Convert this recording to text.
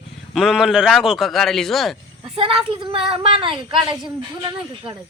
म्हणून म्हणलं रांगोळ का काढायलीस व? सण असले तर मान आहे का काढायची, फुलं नाही का काढायची?